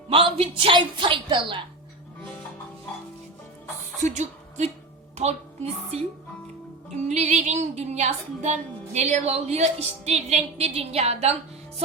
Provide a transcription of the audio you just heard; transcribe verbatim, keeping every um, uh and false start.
Mavi çay faydalı. Sucuklu partnisi. Ünlülerin dünyasında neler oluyor işte renkli dünyadan.